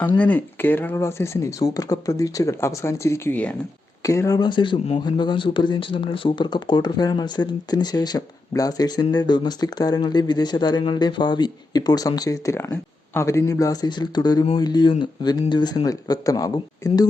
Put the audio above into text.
അങ്ങനെ കേരള ബ്ലാസ്റ്റേഴ്സിന്റെ super cup പ്രതീക്ഷകൾ അവസാനിച്ചിരിക്കുകയാണ്. കേരള ബ്ലാസ്റ്റേഴ്സും മോഹൻ ബഗാൻ സൂപ്പർ ജയന്റ്സും തമ്മിലുള്ള super cup quarter final മത്സരത്തിന് ശേഷം ബ്ലാസ്റ്റേഴ്സിന്റെ ഡൊമസ്റ്റിക് താരങ്ങളുടെയും വിദേശ താരങ്ങളുടെയും ഭാവി ഇപ്പോൾ സംശയത്തിലാണ്. അവരിനി ബ്ലാസ്റ്റേഴ്സിൽ തുടരുമോ ഇല്ലയോ എന്ന് വരും ദിവസങ്ങളിൽ വ്യക്തമാകും. എന്തുകൊണ്ട്?